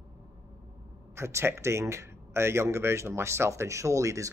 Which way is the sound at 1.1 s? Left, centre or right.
Right.